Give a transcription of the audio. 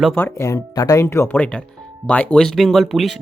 Developer and data entry operator by West Bengal Police.